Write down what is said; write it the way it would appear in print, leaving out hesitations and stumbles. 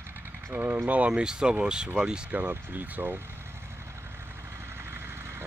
Mała miejscowość Walizka nad Pilicą.